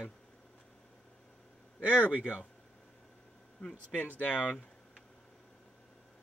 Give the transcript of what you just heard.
There we go. It spins down.